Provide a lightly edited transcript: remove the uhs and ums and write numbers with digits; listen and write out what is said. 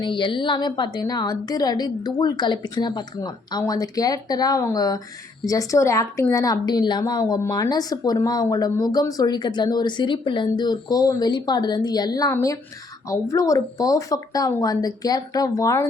எல்லாமே பார்த்தீங்கன்னா அதிரடி தூள் கலப்பிச்சுன்னா பார்த்துக்கோங்க. அவங்க அந்த கேரக்டராக அவங்க ஜஸ்ட் ஒரு ஆக்டிங் தானே அப்படின்னு இல்லாமல் அவங்க மனசு பூர்வமாக அவங்களோட முகம் சுழிக்கிறதுலேருந்து, ஒரு சிரிப்புலேருந்து, ஒரு கோவம் வெளிப்பாடுலேருந்து எல்லாமே அவ்வளோ ஒரு பர்ஃபெக்டாக அவங்க அந்த கேரக்டராக வாழ்ந்து.